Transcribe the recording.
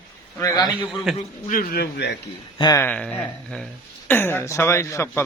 মানে রানিং উপরে উড়ে উড়ে উড়ে আর কি। হ্যাঁ হ্যাঁ, সবাই সব।